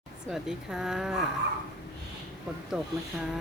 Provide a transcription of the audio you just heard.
สวัสดีค่ะ ฝนตกนะคะ